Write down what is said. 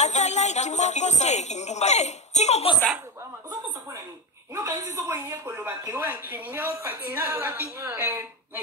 Ata like moko te. Kindumba te. Tika okosa, ozokosa mpona nini? Yokanisi soko oye koloba ke oyo incrimine oyo Fatina alobaki.